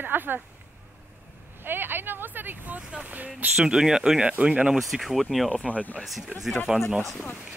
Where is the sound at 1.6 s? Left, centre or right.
Right.